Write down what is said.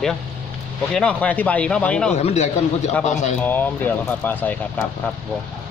เดี๋ยว โอเคเนาะ ค่อยอธิบายอีกเนาะ บ่าวเอกเนาะ เออ ให้มันเดือดก่อน ก็จะเอาปลาใส่ ครับผม อ๋อ เดือดแล้วครับ ปลาใส่ครับ ครับ ครับผม